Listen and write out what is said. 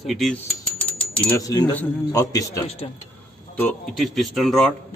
It is inner cylinder और piston. तो it is piston rod.